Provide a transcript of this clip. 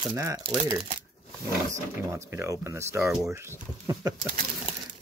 Open that later. He wants me to open the Star Wars.